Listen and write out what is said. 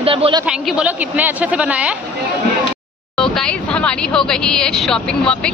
उधर बोलो thank you बोलो, कितने अच्छे से बनाया है। तो गाइज हमारी हो गई ये शॉपिंग वॉपिंग।